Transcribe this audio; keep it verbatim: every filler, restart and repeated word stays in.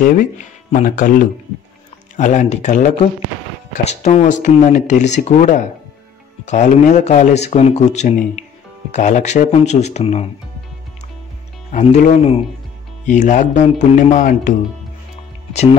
మన కళ్ళు. అలాంటి కళ్ళకు కష్టం వస్తుందని తెలిసి కూడా కాలు మీద కాలేసుకొని కూర్చుని కాలక్షేపం చూస్తున్నాం. అందులోనూ ఈ లాక్డౌన్ పుణ్యమా అంటూ చిన్న.